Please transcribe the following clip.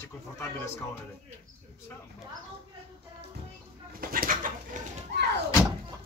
Ce confortabile scaunele.